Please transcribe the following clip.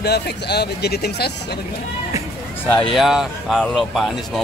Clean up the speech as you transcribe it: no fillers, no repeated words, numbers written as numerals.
Udah fix jadi tim ses atau gimana? Saya kalau Pak Anies mau